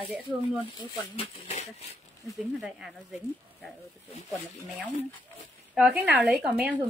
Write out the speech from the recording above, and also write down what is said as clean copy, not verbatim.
Dễ thương luôn. Ôi quần mặc gì ta? Nó dính ở đây à, nó dính. Trời ơi, tôi tưởng quần nó bị méo nữa. Rồi khách nào lấy comment dùm.